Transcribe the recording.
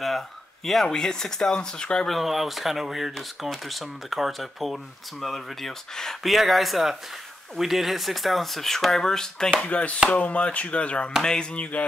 Yeah, we hit 6,000 subscribers. I was kind of over here just going through some of the cards I pulled in some other videos. But yeah, guys, we did hit 6,000 subscribers. Thank you guys so much. You guys are amazing. You guys.